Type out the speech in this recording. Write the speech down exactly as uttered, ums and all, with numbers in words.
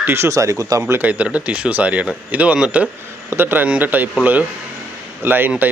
Tissue sari, Kuthampully കൈത്തറിയുടെ tissue സാരിയാണ്. ഇത് വന്നിട്ട് ഇപ്പോഴത്തെ ട്രെൻഡ് ടൈപ്പുള്ളൊരു ലൈൻ ടൈപ്പ്.